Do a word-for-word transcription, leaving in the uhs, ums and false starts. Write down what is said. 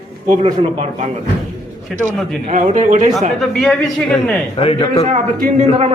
Population of Bangladesh. সেটা অন্য জিনিস। হ্যাঁ, ওটাই ওটাই স্যার। আপনি তো বিহেভিয়ার শিখেন নাই। স্যার, আপনি তিন দিন ধরে।